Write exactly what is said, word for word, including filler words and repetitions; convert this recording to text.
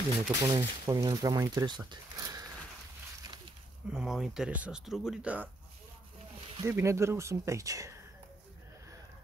Bine, că pe, noi, pe mine nu prea m-a interesat. Nu m-au interesat strugurii, dar de bine de rău sunt pe aici.